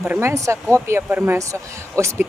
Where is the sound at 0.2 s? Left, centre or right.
Right.